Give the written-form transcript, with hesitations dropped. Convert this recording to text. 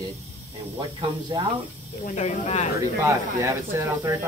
And what comes out? 35. 35. If you have it set on 35.